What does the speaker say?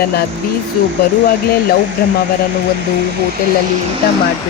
ಆದ್ವಿ. So ಬರುವಾಗಲೇ love ಬ್ರಹ್ಮಾವರನು ಒಂದು ಹೋಟೆಲಲ್ಲಿ ಊಟ ಮಾಡಿಬಿಟ್ಟು.